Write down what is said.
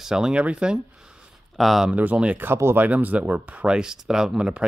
Selling everything. There was only a couple of items that were priced that I'm going to price.